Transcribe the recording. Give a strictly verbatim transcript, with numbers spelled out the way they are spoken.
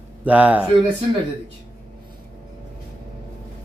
He. Söylesinler dedik.